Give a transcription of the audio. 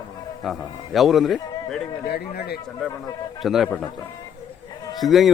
ಹಾಂ ಹಾಂ ಹಾಂ ಯಾವ ಊರು ಅಂದ್ರಿ? ಚನ್ನರಾಯಪಟ್ಟಣ ಹತ್ರ. ಸಿದ್ಧಗಂಗೆ.